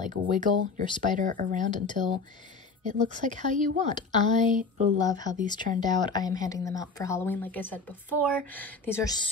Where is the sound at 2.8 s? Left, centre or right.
Right.